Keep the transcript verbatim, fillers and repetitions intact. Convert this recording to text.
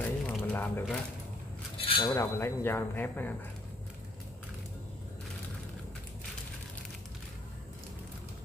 Đấy mà mình làm được á. Rồi bắt đầu mình lấy con dao mình ép nó ra.